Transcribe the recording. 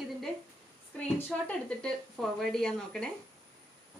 ഇതിന്റെ സ്ക്രീൻഷോട്ട് എടുത്തിട്ട് ഫോർവേഡ് ചെയ്യാൻ നോക്കണേ.